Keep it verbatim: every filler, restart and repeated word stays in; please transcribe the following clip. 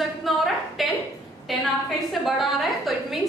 कितना हो रहा है? टेन। टेन आपका इससे बड़ा आ रहा है, तो it means.